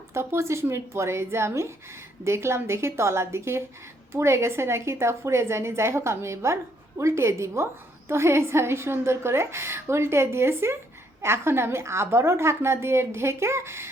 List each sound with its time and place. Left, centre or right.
0.1 s a woman's voice: right